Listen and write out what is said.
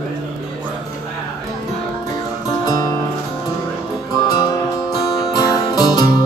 (no speech)